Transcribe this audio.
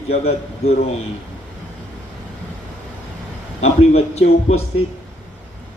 જગતગુરુમ. આપણી વચ્ચે ઉપસ્થિત.